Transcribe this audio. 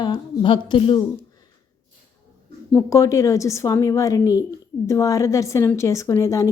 భక్తులు ముక్కోటి రోజు స్వామివారిని ద్వార దర్శనం చేసుకునేదానికి.